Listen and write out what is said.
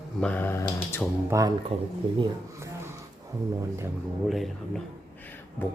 มาชมบ้านของคุณเนี่ย ห้องนอนอย่างหรูเลยนะครับเนาะ บุก